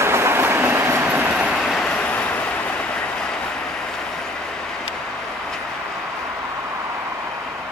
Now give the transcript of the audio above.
(no speech)